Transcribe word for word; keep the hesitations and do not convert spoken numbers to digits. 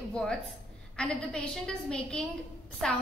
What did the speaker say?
Words, and if the patient is making sounds.